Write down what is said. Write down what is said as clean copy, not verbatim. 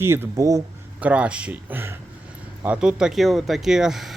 Хід був кращий. А тут таке.